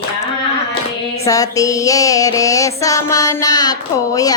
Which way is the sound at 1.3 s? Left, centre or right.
Centre.